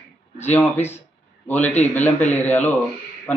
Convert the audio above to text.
GM office Goleti Bellampalli ఏరియాలో.